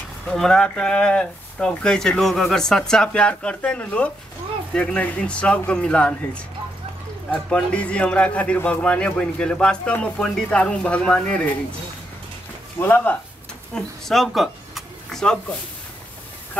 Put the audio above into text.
हमरा तऽ तब कहै छै लोग अगर सच्चा प्यार करतै ने लोग तऽ एक न एक दिन सबके मिलान होइ छै। आ पंडीजी हमरा खातिर भगवाने बनि गेलै। वास्तवमे पंडित आरू भगवाने रहै छै। बोला बा सबके सबके।